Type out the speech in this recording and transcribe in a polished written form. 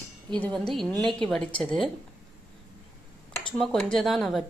இது வந்து இன்றைக்கி வடித்தது. சும்மா கொஞ்சம் தான் நான்.